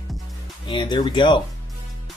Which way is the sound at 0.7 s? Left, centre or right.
Centre.